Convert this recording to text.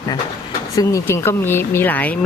นะซึ่งจริงๆก็มีหลาย